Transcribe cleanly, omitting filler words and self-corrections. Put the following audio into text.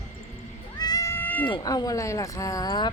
หนูเอาอะไรล่ะครับ